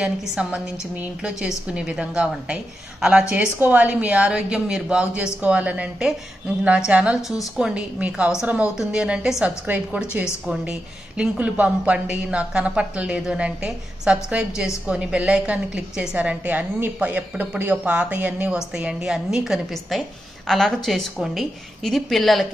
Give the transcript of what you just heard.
ఆరోగ్యానికి సంబంధించి మీ ఇంట్లో చేసుకునే విధంగా ఉంటాయి. అలా చేసుకోవాలి, మీ ఆరోగ్యం మీరు బాగు చేసుకోవాలని అంటే నా ఛానల్ చూసుకోండి. మీకు అవసరం అవుతుంది అని అంటే సబ్స్క్రైబ్ కూడా చేసుకోండి. లింకులు పంపండి, నాకు కనపట్టలేదు అని అంటే సబ్స్క్రైబ్ చేసుకొని బెల్ ఐకాన్ని క్లిక్ చేశారంటే అన్ని ఎప్పుడెప్పుడు పాతయన్నీ వస్తాయండి, అన్నీ కనిపిస్తాయి. అలాగ చేసుకోండి. ఇది పిల్లలకి.